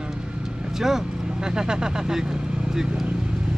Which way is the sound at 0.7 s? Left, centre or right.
Centre.